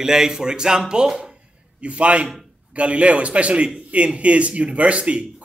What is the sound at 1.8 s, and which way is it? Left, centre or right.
A man's voice, right.